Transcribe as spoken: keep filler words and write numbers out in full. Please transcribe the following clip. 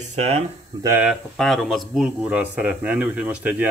De a párom az bulgurral szeretne enni, úgyhogy most egy ilyen